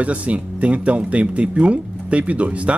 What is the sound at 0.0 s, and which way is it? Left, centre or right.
Speech, right.